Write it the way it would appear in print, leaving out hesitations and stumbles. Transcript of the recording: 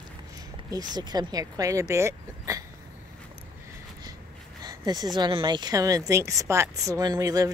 Used to come here quite a bit. This is one of my come and think spots when we lived